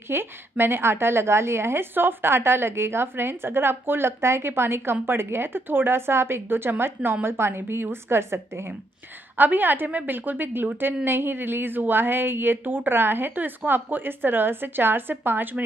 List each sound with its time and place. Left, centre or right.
0.1 s a woman's voice: right
9.4 s a woman's voice: right